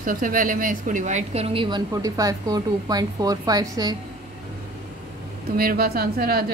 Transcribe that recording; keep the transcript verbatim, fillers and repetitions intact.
सबसे पहले मैं इसको डिवाइड करूँगी one forty five को two point four five से, तो मेरे पास आंसर आ जाए।